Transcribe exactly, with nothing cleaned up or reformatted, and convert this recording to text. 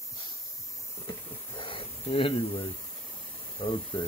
Anyway, okay.